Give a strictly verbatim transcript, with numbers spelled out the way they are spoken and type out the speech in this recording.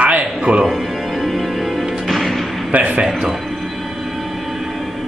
Eccolo. Perfetto.